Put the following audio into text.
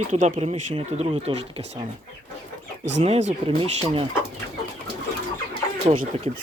І туди приміщення, то друге теж таке саме. Знизу приміщення теж таке.